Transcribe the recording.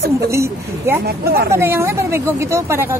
Beli ya. Lu kan pada yang lain pada bego gitu, pada.